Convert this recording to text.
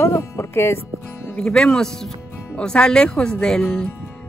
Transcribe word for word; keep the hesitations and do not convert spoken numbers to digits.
Porque vivimos, o sea, lejos del,